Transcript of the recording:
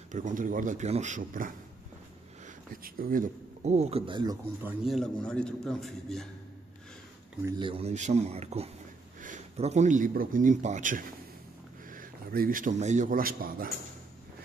Per quanto riguarda il piano sopra, e vedo, oh che bello, compagnie lagunari truppe anfibie, con il leone di San Marco, però con il libro, quindi in pace. L'avrei visto meglio con la spada.